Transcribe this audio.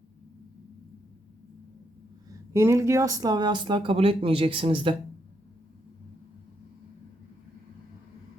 Yenilgiyi asla ve asla kabul etmeyeceksiniz de.